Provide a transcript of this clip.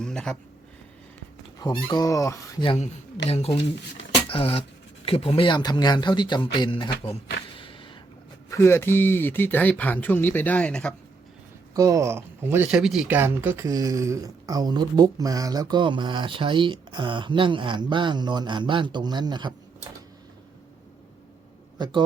นะครับ ผมก็ยังคง คือผมพยายามทำงานเท่าที่จำเป็นนะครับผม เพื่อที่จะให้ผ่านช่วงนี้ไปได้นะครับ ก็ผมก็จะใช้วิธีการก็คือเอาโน้ตบุ๊กมาแล้วก็มาใช้ นั่งอ่านบ้างนอนอ่านบ้างตรงนั้นนะครับ แล้วก็